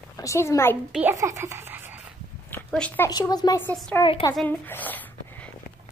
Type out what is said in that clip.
She's my BFF. Wish that she was my sister or cousin.